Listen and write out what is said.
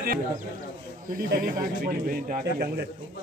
પેઢી.